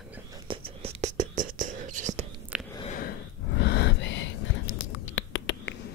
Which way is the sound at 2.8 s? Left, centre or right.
Left.